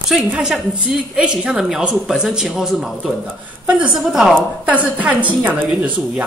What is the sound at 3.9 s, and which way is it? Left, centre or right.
Speech, centre.